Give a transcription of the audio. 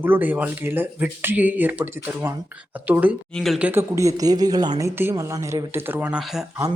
உங்களுடைய வாழ்க்கையில் வெற்றியை ஏற்படுத்தி தருவான். அத்தோடு நீங்கள் கேட்கக்கூடிய தேவைகள் அனைத்தையும் அல்லாஹ் நிறைவேற்றி தருவானாக. ஆமீன்.